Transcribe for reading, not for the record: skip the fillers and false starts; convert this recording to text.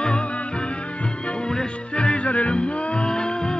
Una estrella del mar.